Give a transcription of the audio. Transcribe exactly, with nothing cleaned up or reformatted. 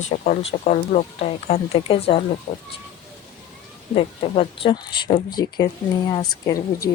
সকাল সকাল ব্লগটা এখান থেকে চালু করছি। দেখতে পাচ্ছ সবজি ক্ষেত নিয়ে আজকের ভিডিও।